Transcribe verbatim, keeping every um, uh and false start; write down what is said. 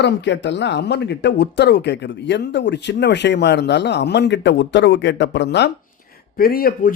கேட்டல்னா அம்மன் கிட்ட உத்தரவு கேட்கறது. எந்த ஒரு சின்ன விஷயமா இருந்தாலும் அம்மன் கிட்ட உத்தரவு கேட்டப்புறம்தான் பெரிய பூஜை.